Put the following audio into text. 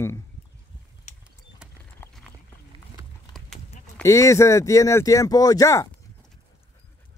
Y se detiene el tiempo ya.